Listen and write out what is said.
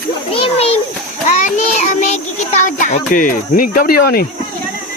Ni Maggi kita dah. Okey, ni gapo dio ni?